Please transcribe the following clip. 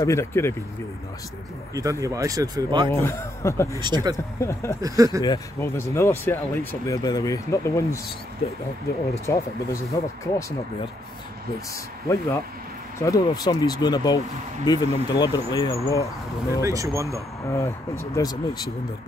I mean, it could have been really nasty. But You didn't hear what I said for the back. Oh. You stupid. Yeah, well, there's another set of lights up there, by the way. Not the ones that are the traffic, but there's another crossing up there that's like that. So I don't know if somebody's going about moving them deliberately or what. I don't know. It makes you wonder. It does, it makes you wonder.